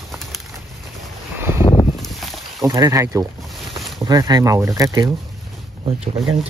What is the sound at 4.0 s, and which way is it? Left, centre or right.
Speech, centre.